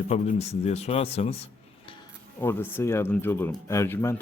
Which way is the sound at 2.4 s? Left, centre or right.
Centre.